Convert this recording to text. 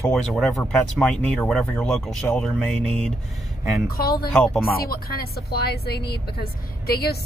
Toys or whatever pets might need or whatever your local shelter may need, and call them, help them out. See what kind of supplies they need, because they give.